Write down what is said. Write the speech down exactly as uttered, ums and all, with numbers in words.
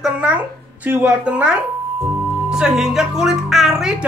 Tenang, jiwa tenang, sehingga kulit ari.